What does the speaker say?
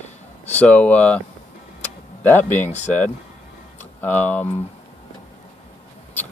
So that being said,